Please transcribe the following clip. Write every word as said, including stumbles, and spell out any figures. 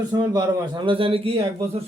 সমান বারো মাস। আমরা জানি কি এক বছর।